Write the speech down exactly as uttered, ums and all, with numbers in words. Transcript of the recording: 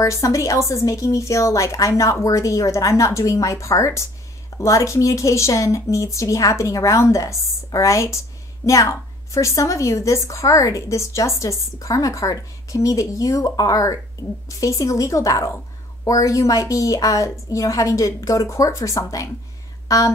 Somebody else is making me feel like I'm not worthy or that I'm not doing my part. A lot of communication needs to be happening around this, all right? Now, for some of you, this card, this Justice Karma card, can mean that you are facing a legal battle, or you might be, uh, you know, having to go to court for something. Um,